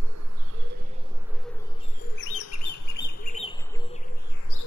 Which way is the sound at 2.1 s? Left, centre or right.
Left.